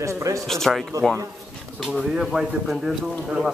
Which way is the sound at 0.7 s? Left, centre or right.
Centre.